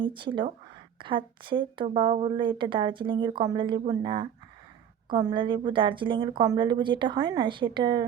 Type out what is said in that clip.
ছিল, খাচ্ছে। তো বাবা বললো এটা দার্জিলিংয়ের কমলা লেবু না, কমলা লেবু দার্জিলিংয়ের কমলা লেবু যেটা হয় না সেটা।